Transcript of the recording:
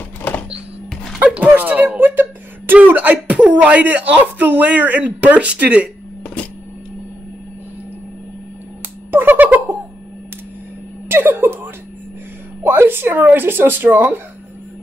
I bursted it with the... Dude, I pried it off the layer and bursted it! Bro! Dude! Why is Samurizer so strong?